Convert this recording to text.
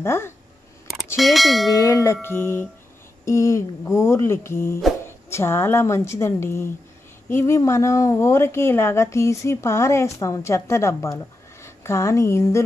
కదా. చేతి వేళ్ళకి ఈ గోర్లకి చాలా మంచిదండి. ఇవి మనం ఊరకి ఇలాగా తీసి పారేస్తాం చెత్త డబ్బాలు, కానీ ఇందులో.